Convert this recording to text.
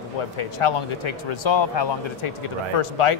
web page. How long did it take to resolve? How long did it take to get to the first byte?